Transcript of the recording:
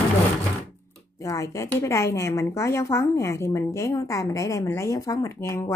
Rồi cái tiếp ở đây nè, mình có dấu phấn nè, thì mình giấy ngón tay mình để đây, mình lấy dấu phấn mình ngang qua.